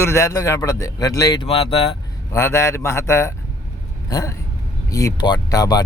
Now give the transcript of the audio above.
దారిలో కనపడద్ది. Red light మాత, రహదారి మాత, ఈ పొట్ట.